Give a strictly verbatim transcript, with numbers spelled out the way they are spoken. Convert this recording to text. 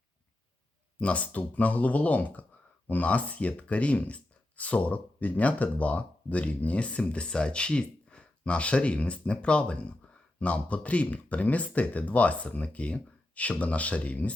Наступна головоломка. У нас є така рівність. сорок відняти два дорівнює сімдесят шість. Наша рівність неправильна. Нам потрібно перемістити два сірники, щоб наша рівність